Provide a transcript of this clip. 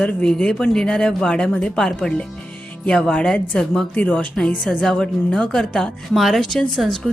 वेगळेपण देणाऱ्या वाड्यामध्ये पार पडले. या वाड्यात झगमगती रोषणाई, सजावट न करता महाराष्ट्रीयन संस्कृती.